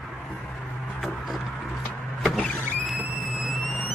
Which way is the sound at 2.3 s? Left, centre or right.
Left.